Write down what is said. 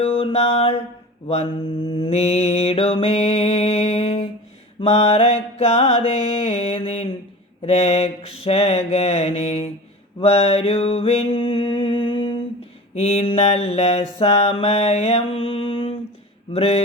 നാൾ വന്നിടുമേ. മറക്കാതെ നിൻ രക്ഷകനെ വരുവിൻ, ഈ നല്ല സമയം.